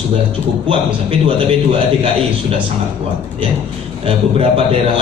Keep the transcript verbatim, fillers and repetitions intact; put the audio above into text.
Sudah cukup kuat, misalnya P dua T P dua A D K I sudah sangat kuat ya. Beberapa daerah.